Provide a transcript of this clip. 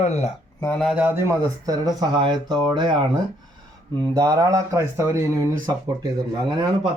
നാനാജാതി മതസ്ഥരുടെ സഹായത്തോടെയാണ് ധാരാളം ക്രൈസ്തവർ ഇതിനു പിന്നിൽ സപ്പോർട്ട് ചെയ്തിട്ടുണ്ട്. അങ്ങനെയാണ്.